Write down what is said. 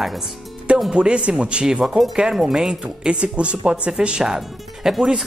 Então, por esse motivo, a qualquer momento, esse curso pode ser fechado. É por isso